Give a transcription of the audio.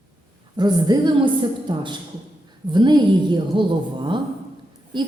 Роздивимося пташку. В неї є голова і